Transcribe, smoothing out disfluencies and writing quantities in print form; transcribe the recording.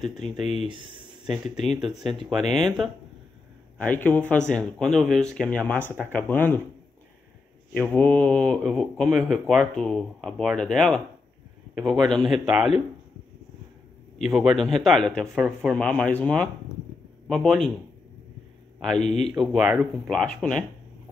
130, 130, 140. Aí que eu vou fazendo. Quando eu vejo que a minha massa tá acabando, como eu recorto a borda dela, eu vou guardando retalho e vou guardando retalho até formar mais uma bolinha. Aí eu guardo com plástico, né?